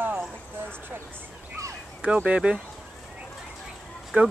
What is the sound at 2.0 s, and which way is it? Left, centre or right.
Speech, right.